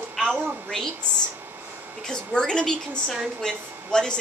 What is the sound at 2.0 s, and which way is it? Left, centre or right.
Speech, centre.